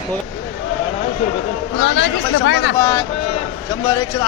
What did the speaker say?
100 रुपये, 100, 110.